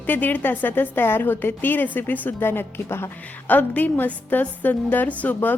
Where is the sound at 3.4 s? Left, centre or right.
Left.